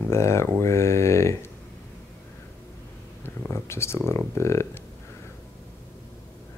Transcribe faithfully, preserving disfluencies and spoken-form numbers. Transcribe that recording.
That way. Up just a little bit.